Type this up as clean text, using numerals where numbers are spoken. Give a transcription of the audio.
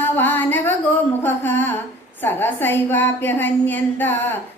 വാനവ ഗോമുഖഃ സഹസൈവാപ്യഹന്യന്ത.